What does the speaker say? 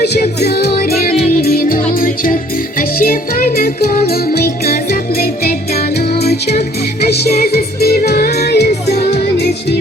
Зоряний віночок, а ще файна коломийка заплете таночок, а ще заспіваю сонячні.